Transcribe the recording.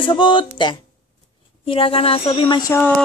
遊ぼうって。ひらがな遊びましょう。